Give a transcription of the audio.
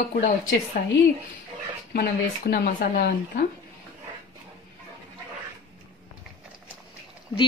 కూడా వచ్చేస్తాయి మనం వేసుకున్న మసాలా అంతా.